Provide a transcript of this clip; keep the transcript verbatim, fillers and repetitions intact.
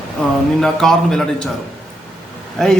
ఆ, నిన్న కారును వెల్లడించారు. ఈ.